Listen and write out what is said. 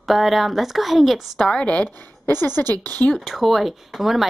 But let's go ahead and get started. This is such a cute toy and one of my